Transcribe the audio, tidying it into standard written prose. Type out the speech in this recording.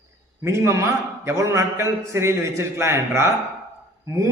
மினிமமா எவ்வளவு நாட்கள் சிறையில் வச்சிருக்கலாம் என்றால்